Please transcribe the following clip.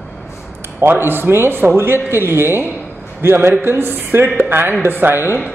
और इसमें सहूलियत के लिए the American sit and decide.